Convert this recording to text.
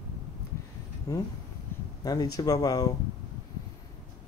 嗯？哪里吃饱饱？